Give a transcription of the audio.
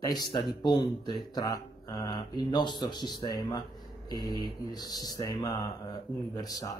Testa di ponte tra il nostro sistema e il sistema universale.